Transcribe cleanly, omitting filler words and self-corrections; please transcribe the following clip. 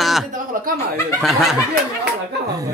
Debajo de la cama. Debajo de la cama, güey.